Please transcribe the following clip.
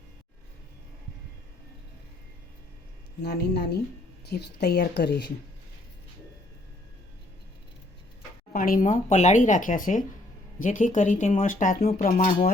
નાની નાની ચિપ્સ તૈયાર કરીશું. પાણીમાં પલાળી રાખ્યા છે, જેથી કરી તેમાં સ્ટાર્ચનું પ્રમાણ હોય.